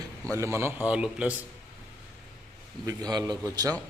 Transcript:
మళ్ళీ మనం hall plus big హాల్లోకి వచ్చాం.